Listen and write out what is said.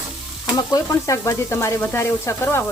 આમાં કોઈ પણ શાકભાજી તમારે વધારે ઓછા કરવા હોય.